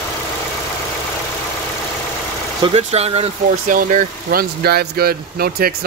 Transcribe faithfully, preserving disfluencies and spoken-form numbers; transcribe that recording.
So good strong running four cylinder, runs and drives good, no ticks,